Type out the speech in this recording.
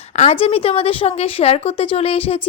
আজ আমি তোমাদের সঙ্গে শেয়ার করতে চলে এসেছি।